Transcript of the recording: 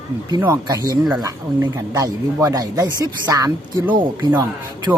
พี่น้องก็เห็นแล้วล่ะ องค์หนึ่งหั้นได้หรือบ่ได้ ได้ 13 กิโลพี่น้อง ช่วง